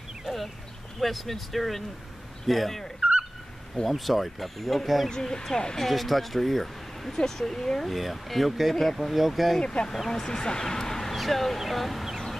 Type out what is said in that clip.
Westminster and that area. Oh, I'm sorry, Pepper. You okay? What did you touch? You just touched her ear. You touched your ear? Yeah. You okay, Pepper? You okay? Come here, Pepper. I want to see something. So,